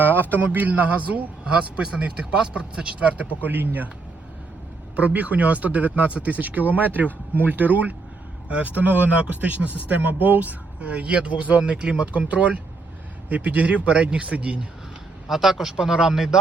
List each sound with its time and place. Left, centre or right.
0.5 s speech: right
1.7 s speech: right
3.4 s speech: right
4.9 s speech: right
15.3 s speech: centre
15.7 s speech: centre